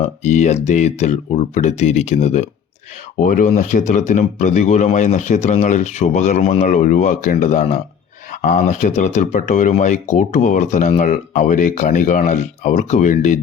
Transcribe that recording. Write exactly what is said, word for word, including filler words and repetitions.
ഈ അധ്യായത്തിൽ ഉൾപ്പെടുത്തിയിരിക്കുന്നത്. ഓരോ നക്ഷത്രത്തിനും പ്രതികൂലമായ നക്ഷത്രങ്ങളിൽ ശുഭകർമ്മങ്ങൾ ഒഴിവാക്കേണ്ടതാണ്. ആ നക്ഷത്രത്തിൽപ്പെട്ടവരുമായി കൂട്ടുപ്രവർത്തനങ്ങൾ, അവരെ കണി കാണൽ, അവർക്ക് വേണ്ടി.